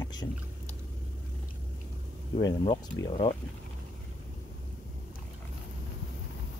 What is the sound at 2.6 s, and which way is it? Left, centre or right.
Speech, centre.